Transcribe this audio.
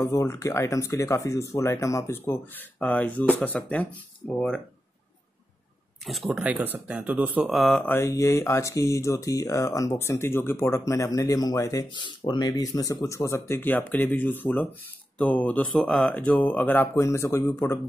Hold के items के लिए काफ़ी यूज़फुल आइटम, आप इसको यूज़ कर सकते हैं और इसको ट्राई कर सकते हैं। तो दोस्तों ये आज की जो थी अनबॉक्सिंग थी, जो कि प्रोडक्ट मैंने अपने लिए मंगवाए थे और मैं भी इसमें से कुछ हो सकते हैं कि आपके लिए भी यूज़फुल हो। तो दोस्तों जो अगर आपको इनमें से कोई भी प्रोडक्ट